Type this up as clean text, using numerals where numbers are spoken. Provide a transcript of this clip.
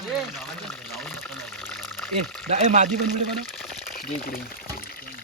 ए मादी पण इकडे बनव. दे इकडे.